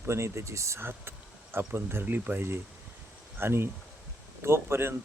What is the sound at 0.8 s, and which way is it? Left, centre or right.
Speech, right.